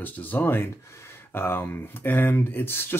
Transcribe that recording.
Was designed, and it's just